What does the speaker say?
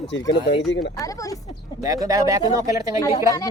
ചിരിക്കണ്ട, തേങ്ങ ചിരിക്കണ്ട. ബാക്ക് ബാക്ക് നോക്കല്ലേ ചങ്ങായി.